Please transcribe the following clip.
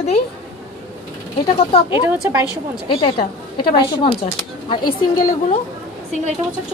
দিই। এটা কত আপু? এটা হচ্ছে 2250। এটা 2250। আর এই সিঙ্গেল এগুলো? সিঙ্গেল এটা হচ্ছে।